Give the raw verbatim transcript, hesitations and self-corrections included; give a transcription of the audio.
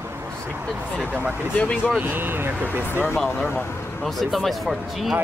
Você que tá diferente. Você deu uma Eu devo engordar. Que eu percebi. Normal, normal. Mas você tá mais fortinho.